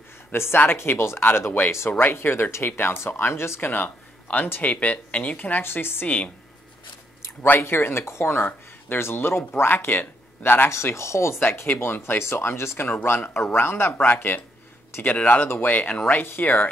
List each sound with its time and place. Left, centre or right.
0.3 s speech: left
5.6 s speech: left
6.0 s speech: left
7.6 s speech: left
10.7 s speech: left
15.4 s speech: left
15.7 s speech: left